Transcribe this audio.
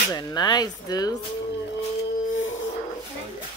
Those are nice, dudes.